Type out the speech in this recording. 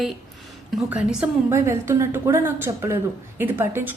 నువ్వు కనీసం ముంబై వెళ్తున్నట్టు కూడా నాకు చెప్పలేదు. ఇది పట్టించు.